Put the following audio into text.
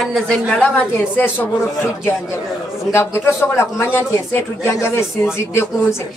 Nze nalaba nti ensi esobola okutujjanjaba nga gwe tosobola kumanya nti ensi etujjanjaba esinzidde ku nze.